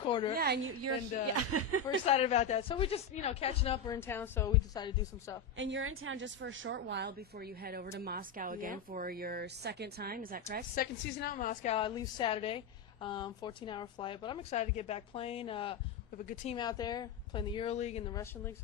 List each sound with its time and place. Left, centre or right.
0.0 s a woman's voice: centre
1.2 s speech: right
2.0 s a woman's voice: left
5.6 s a woman's voice: right
10.7 s a woman's voice: left